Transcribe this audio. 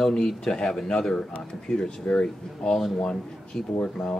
No need to have another computer. It's very all-in-one keyboard, mouse.